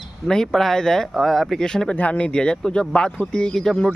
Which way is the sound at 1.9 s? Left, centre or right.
Left.